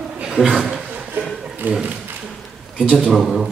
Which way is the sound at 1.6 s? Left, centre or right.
Right.